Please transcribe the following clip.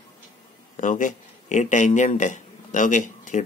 Okay, ये tangent है। Okay.